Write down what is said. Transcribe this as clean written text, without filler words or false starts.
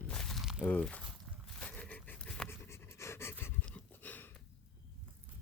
เออ